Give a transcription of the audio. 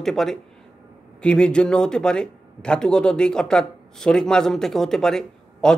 হতে পারে, কৃমির জন্য হতে পারে, ধাতুগত দিক অর্থাৎ শরিক মাজম থেকে হতে পারে।